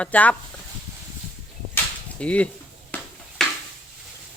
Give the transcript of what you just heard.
จับ อี